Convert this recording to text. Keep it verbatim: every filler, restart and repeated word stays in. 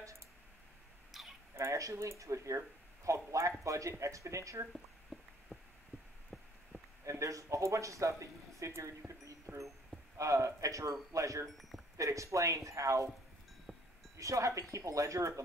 And I actually linked to it here, called Black Budget Expenditure. And there's a whole bunch of stuff that you can sit here and you could read through uh, at your leisure that explains how you still have to keep a ledger of the